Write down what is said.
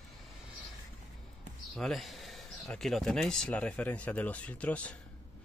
Vale, aquí lo tenéis, la referencia de los filtros.